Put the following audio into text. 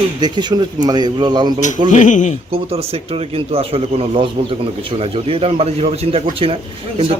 দেখে শুনে মানে এগুলো লালন পালন করলে কবুতর সেক্টরে কিন্তু আসলে কোনো লস বলতে কোনো কিছু নাই। যদিও এটা আমি বাণিজ্যিকভাবে চিন্তা করছি না, কিন্তু।